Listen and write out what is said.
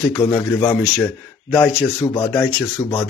Tylko nagrywamy się. Dajcie suba, dajcie suba.